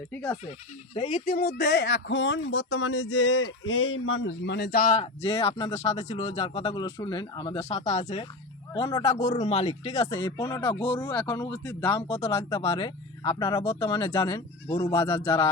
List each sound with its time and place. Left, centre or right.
0.1 s speech: centre
1.1 s speech: left; by 9.1 s centre
9.1 s speech: left
10.3 s speech: centre
12.0 s speech: left